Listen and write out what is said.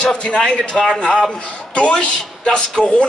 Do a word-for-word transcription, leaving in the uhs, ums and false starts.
Hineingetragen haben durch das Corona.